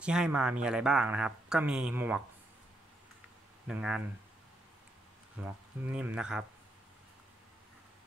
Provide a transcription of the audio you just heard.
ที่ให้มามีอะไรบ้างนะครับ ก็มีหมวก หนึ่งอัน หมวกนิ่มนะครับ